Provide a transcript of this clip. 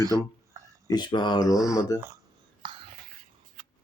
Uyudum. Hiçbir ağrı olmadı.